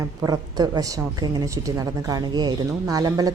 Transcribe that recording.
പുറത്ത് വശമൊക്കെ ഇങ്ങനെ ചുറ്റി നടന്ന് കാണുകയായിരുന്നു. നാലമ്പല.